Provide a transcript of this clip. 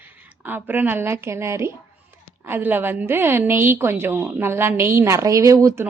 அப்புறம் நல்லா கிளறி அதில் வந்து நெய் கொஞ்சம் நல்லா நெய் நிறையவே ஊற்றணும்.